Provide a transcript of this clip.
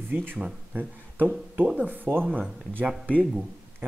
Vítima, né? Então, toda forma de apego,